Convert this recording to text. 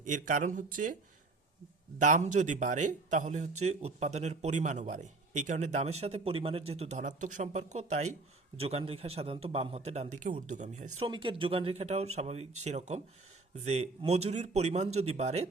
এর কারণ হচ্ছে দাম যদি বাড়ে তাহলে হচ্ছে উৎপাদনের পরিমাণও বাড়ে। এই কারণে দামের সাথে পরিমাণের যেহেতু ধনাত্মক সম্পর্ক, তাই যোগান রেখা সাধারণত বাম হতে ডান দিকে ঊর্ধ্বগামী হয়। শ্রমিকের যোগান রেখাটাও স্বাভাবিক সেরকম, যে মজুরির পরিমাণ যদি বাড়ে।